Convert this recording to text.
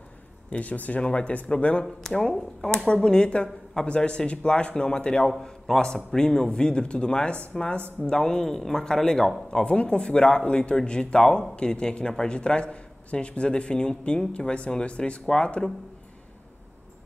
E você já não vai ter esse problema. É uma cor bonita, apesar de ser de plástico, não é um material, nossa, premium, vidro e tudo mais, mas dá uma cara legal. Ó, vamos configurar o leitor digital, que ele tem aqui na parte de trás. A gente precisa definir um PIN, que vai ser 1234.